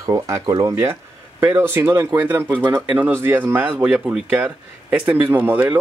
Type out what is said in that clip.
A Colombia. Pero si no lo encuentran, pues bueno, en unos días más voy a publicar este mismo modelo.